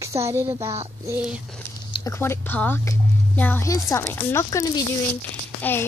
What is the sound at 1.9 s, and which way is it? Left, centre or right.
Speech, centre.